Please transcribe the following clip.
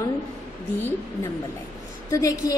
The number line. तो देखिए।